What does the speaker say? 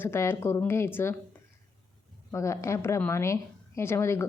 तयार करून घ्यायचं. बघा याप्रमाणे याच्यामध्ये.